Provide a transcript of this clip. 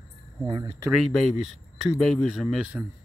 One, three babies, two babies are missing.